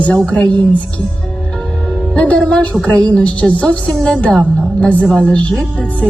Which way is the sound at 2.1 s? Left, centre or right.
Left.